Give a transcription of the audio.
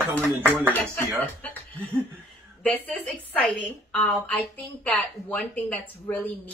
Coming and joining us here. This is exciting. I think that one thing that's really neat.